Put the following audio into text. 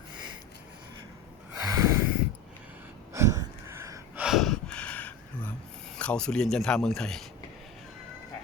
ดูครับเขาสุเรียนจันทราเมืองไทย